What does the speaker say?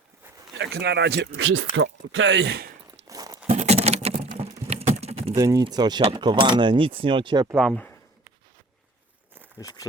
Jak na razie wszystko ok. Donice osiatkowane, nic nie ocieplam. Już.